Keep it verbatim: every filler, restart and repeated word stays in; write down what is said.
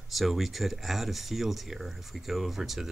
So we could add a field here. If we go over to